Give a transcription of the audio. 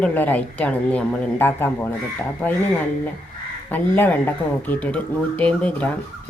ഉള്ളൊരു ഐറ്റമാണ് ഇന്ന് നമ്മൾ ഉണ്ടാക്കാൻ പോണത് കേട്ടോ. അപ്പോൾ അതിന് നല്ല നല്ല വെണ്ടക്ക നോക്കിയിട്ടൊരു 150 ഗ്രാം.